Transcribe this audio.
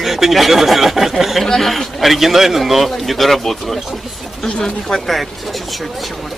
Это не богатство. Оригинально, но недоработано. Не хватает чуть-чуть чего-то.